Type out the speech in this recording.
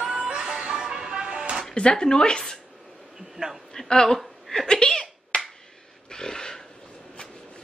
Is that the noise? No. Oh.